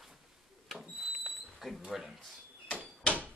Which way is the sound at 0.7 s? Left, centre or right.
Centre.